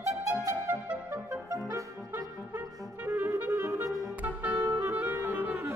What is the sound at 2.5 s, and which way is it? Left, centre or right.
Music, right.